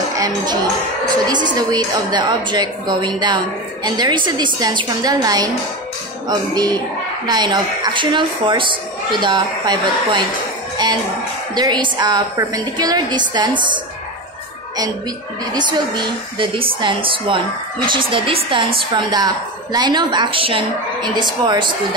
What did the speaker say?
Mg. So this is the weight of the object going down. And there is a distance from the line of actional force to the pivot point. And there is a perpendicular distance, and this will be the distance 1, which is the distance from the line of action in this force to the